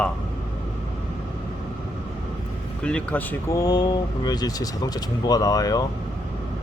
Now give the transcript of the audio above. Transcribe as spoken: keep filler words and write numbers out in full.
클릭하시고 보면 이제 제 자동차 정보가 나와요.